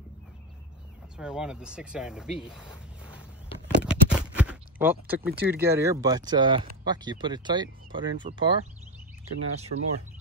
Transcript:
That's where I wanted the 6-iron to be. Well, it took me two to get here, but fuck, you put it tight, put it in for par. Couldn't ask for more.